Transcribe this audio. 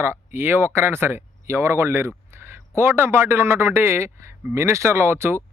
ఏ ఒక్కరైనా సరే ఎవరు కూడా లేరు. కూటమి పార్టీలో ఉన్నటువంటి మినిస్టర్లు అవ్వచ్చు.